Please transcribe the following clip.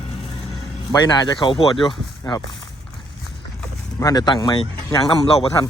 ใบหน้าจะเขาโพดอยู่นะครับ บ้านเดี๋ยวตั้งไม่ยางน้ำเล่าประท่าน